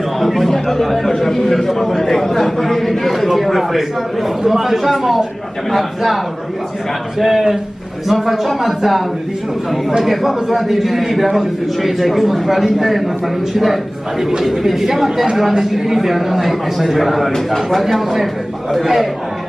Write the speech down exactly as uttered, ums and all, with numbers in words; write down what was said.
Non facciamo azzardi, non facciamo azzardi, perché proprio durante i giri liberi a volte succede che uno si va all'interno e fa l'incidente. Quindi stiamo attenti durante i giri liberi a non esagerare, guardiamo sempre. E